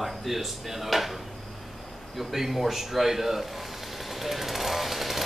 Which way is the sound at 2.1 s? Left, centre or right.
Centre.